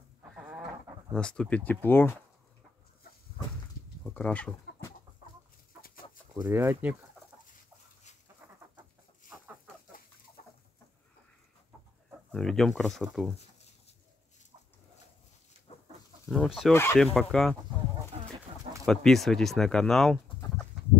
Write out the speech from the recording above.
Наступит тепло. Покрашу курятник. Наведем красоту. Ну все, всем пока. Подписывайтесь на канал.